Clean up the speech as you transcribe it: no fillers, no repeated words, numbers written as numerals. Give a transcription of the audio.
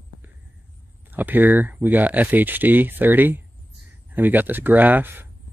Up here we got FHD 30, and we got this graph.